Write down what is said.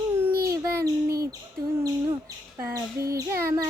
വന്നെത്തുന്നു പവിഴമ.